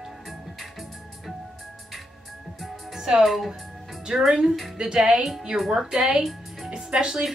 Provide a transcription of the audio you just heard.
So during the day, your work day, especially if